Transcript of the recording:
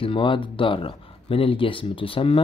المواد الضارة من الجسم تسمى.